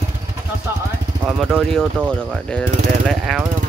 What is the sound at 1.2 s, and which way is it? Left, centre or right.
Speech, centre.